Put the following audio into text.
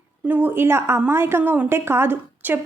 నువ్వు ఇలా అమాయకంగా ఉంటే కాదు, చెప్పు.